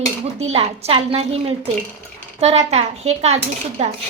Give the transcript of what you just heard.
बुद्धीला चालनाही मिळते. तर आता हे काजूसुद्धा.